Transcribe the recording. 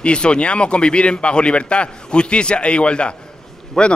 Y soñamos con vivir bajo libertad, justicia e igualdad. Bueno.